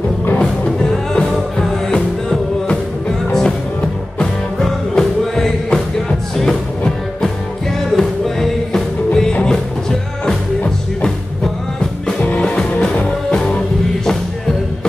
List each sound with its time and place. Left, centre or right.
0.3 s music: left
0.8 s music: centre
12.4 s music: centre